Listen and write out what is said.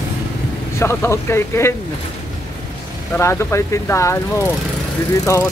Shoutout kay Ken. Sarado pa yung tindahan mo. Dito ako.